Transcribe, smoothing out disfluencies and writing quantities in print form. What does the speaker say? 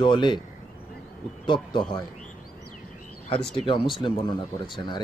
জলে উত্তপ্ত হয়। হাদিসটিকে মুসলিম বর্ণনা করেছেন। আর